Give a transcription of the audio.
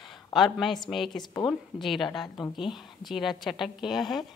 और मैं इसमें 1 स्पून जीरा डाल दूँगी। जीरा चटक गया है।